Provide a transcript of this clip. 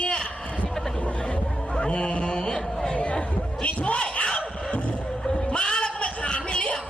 ย จีช่วย เอ้า มาแล้วก็ไม่ขานไม่เรียก